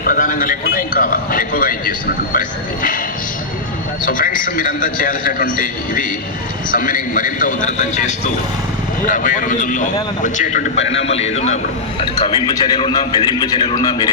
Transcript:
ప్రధానంగా లేకుండా ఇంకా ఎక్కువగా ఇది చేస్తున్నటువంటి పరిస్థితి. సో ఫ్రెండ్స్, మీరంతా చేయాల్సినటువంటి ఇది సమ్మెని మరింత ఉధృతం చేస్తూ రాబోయే రోజుల్లో వచ్చేటువంటి పరిణామాలు ఏదున్నా కూడా, అంటే కవ్వింపు చర్యలున్నా, బెదిరింపు చర్యలున్నా మీరు.